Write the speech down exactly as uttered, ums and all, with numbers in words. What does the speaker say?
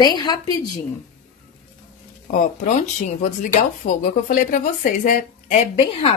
Bem rapidinho. Ó, prontinho, vou desligar o fogo. É o que eu falei pra vocês, é, é bem rápido.